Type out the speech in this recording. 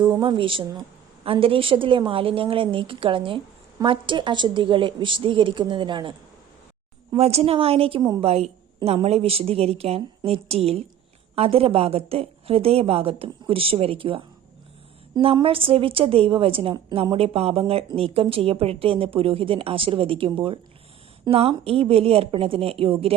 ധൂമം വീശുന്നു. അന്തരീക്ഷത്തിലെ മാലിന്യങ്ങളെ നീക്കിക്കളഞ്ഞ് മറ്റ് അശുദ്ധികളെ വിശുദ്ധീകരിക്കുന്നതിനാണ്. വചനവായനയ്ക്ക് മുമ്പായി നമ്മളെ വിശുദ്ധീകരിക്കാൻ നെറ്റിയിൽ, അധരഭാഗത്ത്, ഹൃദയഭാഗത്തും കുരിശു വരയ്ക്കുക. നമ്മൾ ശ്രവിച്ച ദൈവവചനം നമ്മുടെ പാപങ്ങൾ നീക്കം ചെയ്യപ്പെടട്ടെ എന്ന് പുരോഹിതൻ ആശീർവദിക്കുമ്പോൾ നാം ഈ ബലിയർപ്പണത്തിന് യോഗ്യരാ.